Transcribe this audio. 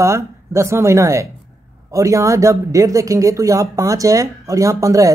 10वां महीना है और यहाँ जब डेट देखेंगे तो यहाँ 5 है और यहाँ 15 है।